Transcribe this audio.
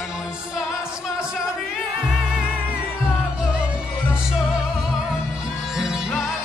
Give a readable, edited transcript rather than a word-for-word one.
No estás más a mi lado, corazón.